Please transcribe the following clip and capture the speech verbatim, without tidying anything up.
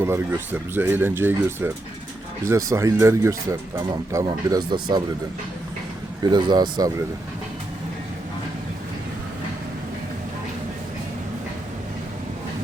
Göster, bize eğlenceyi göster. Bize sahilleri göster. Tamam tamam, biraz da sabredin. Biraz daha sabredin.